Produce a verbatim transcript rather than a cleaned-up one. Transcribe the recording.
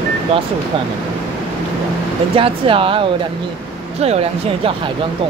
都要十五块美金。人家至少还有良心，最有良心的叫海端贡。